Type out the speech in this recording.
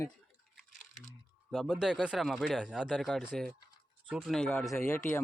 તો આ બધાય કચરામાં પડ્યા છે. આધાર કાર્ડ છે, ચૂંટણી કાર્ડ છે, એટીએમ.